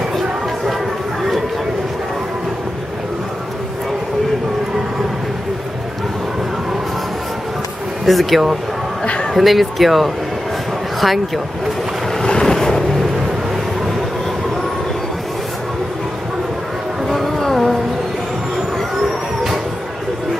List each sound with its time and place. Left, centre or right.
8.0 s speech: centre
9.0 s a man's voice: left
9.3 s speech: centre
12.2 s vehicle: left
17.1 s a sound: centre